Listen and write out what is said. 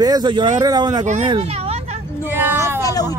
Eso, yo agarré la onda con él. No, se lo